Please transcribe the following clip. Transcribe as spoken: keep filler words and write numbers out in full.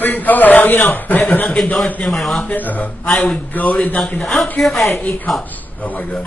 Clean car. Well, you know, I have a Dunkin' Donuts near my office. Uh-huh. I would go to Dunkin' Donuts. I don't care if I had eight cups. Oh my God.